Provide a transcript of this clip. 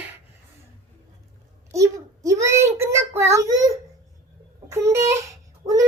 이번엔 끝났고요. 근데 오늘.